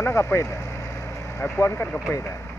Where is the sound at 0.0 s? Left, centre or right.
Left.